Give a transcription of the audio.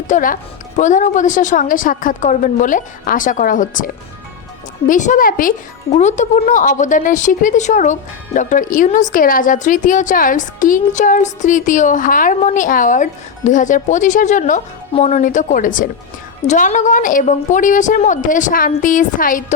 নেতৃত্বরা প্রধান উপদেষ্টার সঙ্গে সাক্ষাৎ করবেন বলে আশা করা হচ্ছে। বিশ্বব্যাপী গুরুত্বপূর্ণ অবদানের স্বীকৃতিস্বরূপ ডক্টর ইউনূসকে রাজা তৃতীয় চার্লস, কিং চার্লস তৃতীয় হারমোনি অ্যাওয়ার্ড 2025-এর জন্য মনোনীত করেছেন। জনগণ এবং পরিবেশের মধ্যে শান্তি, স্থায়িত্ব।